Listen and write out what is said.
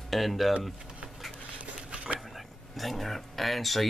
And moving that thing around. And so.